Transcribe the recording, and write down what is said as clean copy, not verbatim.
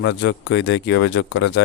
আমরা যোগ করে দিই, কীভাবে যোগ করা যায়।